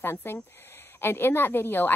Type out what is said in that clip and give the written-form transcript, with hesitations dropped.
Fencing. And in that video, I